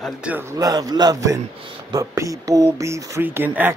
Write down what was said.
I just love loving, but people be freaking acting.